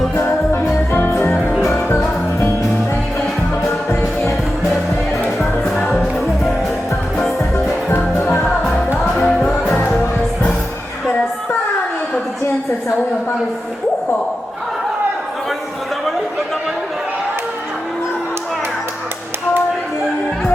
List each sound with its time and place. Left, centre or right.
0.2 s music: left
1.6 s music: left
7.9 s music: left
9.0 s music: centre